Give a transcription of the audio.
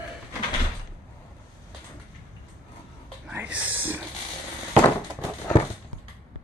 Nice.